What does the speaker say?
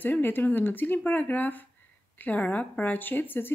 Lexojmë letrën dhe në cilin paragraf Klara paraqet se.